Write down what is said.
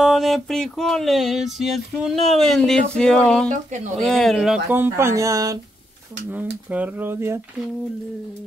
De frijoles y es una bendición poderlo acompañar con un jarro de atole.